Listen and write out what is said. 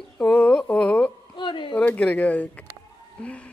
ओ ओहो, अरे गिर गया एक।